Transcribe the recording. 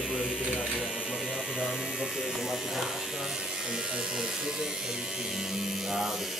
Ja, wat materiaal gedaan, wat maak je dan afspraak en dan ga je gewoon zitten en Nou, dat